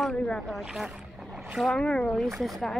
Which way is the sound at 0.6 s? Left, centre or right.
Centre.